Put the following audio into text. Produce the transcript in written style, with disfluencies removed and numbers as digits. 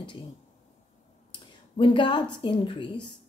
When God's increase